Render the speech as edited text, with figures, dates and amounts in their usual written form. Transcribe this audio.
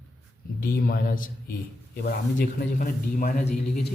D minus E. এবার আমি যেখানে যেখানে ডি মাইনাস ই লিখেছি।